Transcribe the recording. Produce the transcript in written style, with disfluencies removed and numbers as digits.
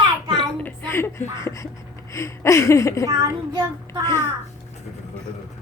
간섭다. 간섭다.